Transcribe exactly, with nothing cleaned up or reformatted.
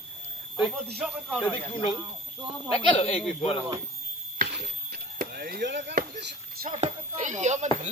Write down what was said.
Apa disok kono? Dadi gunung. Nek lho eh kuwi bolong. Lah iya kan sodok kono. Iya men.